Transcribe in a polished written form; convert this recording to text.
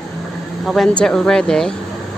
I went there already.